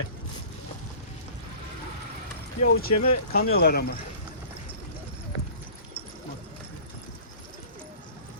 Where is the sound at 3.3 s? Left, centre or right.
Left.